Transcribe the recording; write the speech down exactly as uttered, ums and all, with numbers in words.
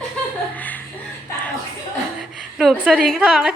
ลูกสลิงทองและ